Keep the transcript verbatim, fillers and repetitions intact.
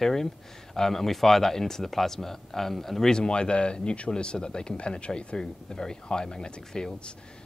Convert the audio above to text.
Um, and we fire that into the plasma. Um, and the reason why they're neutral is so that they can penetrate through the very high magnetic fields.